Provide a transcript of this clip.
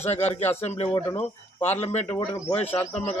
గారికి అసెంబ్లీ ఓటును, పార్లమెంట్ ఓటును బోయ శాంతమ్మ.